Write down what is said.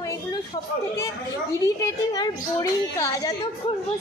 এগুলো সব থেকে ইরিটেটিং আর বোরিং কাজ। এতক্ষণ বসে।